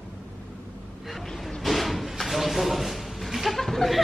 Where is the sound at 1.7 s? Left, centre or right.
Centre.